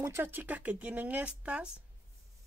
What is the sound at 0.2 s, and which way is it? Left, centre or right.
Speech, right.